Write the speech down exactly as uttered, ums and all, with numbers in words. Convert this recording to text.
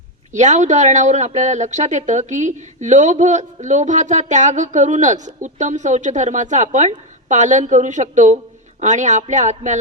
या उदाहरणावरून आपल्याला लक्षात येतं की लोभ लोभाचा त्याग करूनच उत्तम शौच धर्माचं आपण पालन करू शकतो आणि आपल्या आत्म्याला.